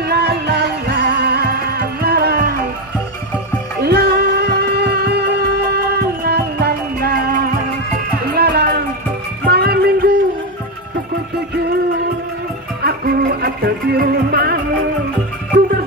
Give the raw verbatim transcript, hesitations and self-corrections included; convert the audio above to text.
La la la la la la la la la la. Malam minggu pukul tujuh aku ada di rumahmu. Ku.